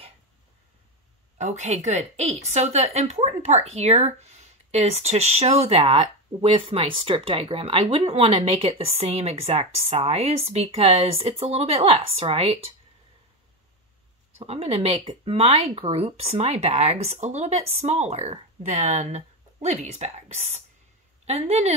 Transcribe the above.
Okay, good. 8. So the important part here is to show that with my strip diagram. I wouldn't want to make it the same exact size because it's a little bit less, right? So I'm going to make my groups, my bags, a little bit smaller than Libby's bags. And then